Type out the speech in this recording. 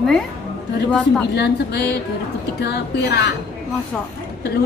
2009 sampai 2003 pira? Masa? Telu.